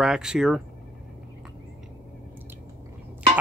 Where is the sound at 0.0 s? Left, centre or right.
Centre.